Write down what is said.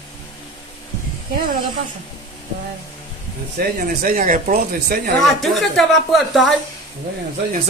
¿Quieres ver lo que pasa? Enseña, enseña que explote, enseña. A ti que te va a explotar. Enseña, enseña.